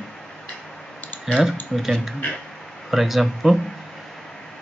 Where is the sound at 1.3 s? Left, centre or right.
Centre.